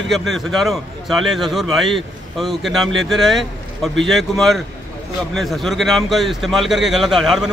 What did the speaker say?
के अपने रिश्तेदारों, साले, ससुर, भाई और के नाम लेते रहे और विजय कुमार अपने ससुर के नाम का इस्तेमाल करके गलत आधार।